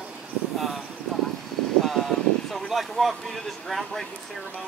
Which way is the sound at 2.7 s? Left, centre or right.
Centre.